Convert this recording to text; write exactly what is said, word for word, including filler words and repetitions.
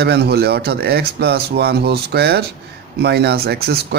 হলে, অর্থাৎ x plus one whole square minus x square.